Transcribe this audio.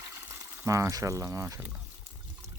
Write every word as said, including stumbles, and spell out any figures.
মাশাল্লাহ মাশাল্লাহ।